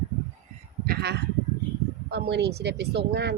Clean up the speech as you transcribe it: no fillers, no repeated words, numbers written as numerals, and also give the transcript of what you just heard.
นะคะ ว่ามื้อนี้สิได้ไปส่งงาน